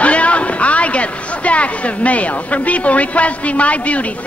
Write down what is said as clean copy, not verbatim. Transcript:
You know, I get stacks of mail from people requesting my beauty.